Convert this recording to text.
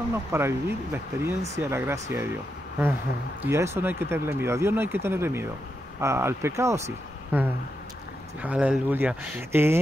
Para vivir la experiencia de la gracia de Dios. Y a eso no hay que tenerle miedo. A Dios no hay que tenerle miedo. Al pecado sí. Aleluya.